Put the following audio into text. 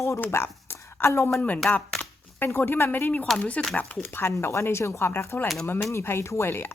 ดูแบบ อารมณ์มันเหมือนแบบเป็นคนที่มันไม่ได้มีความรู้สึกแบบผูกพันแบบว่าในเชิงความรักเท่าไหร่เนอะมันไม่มีไพ่ถ้วยเลยอะ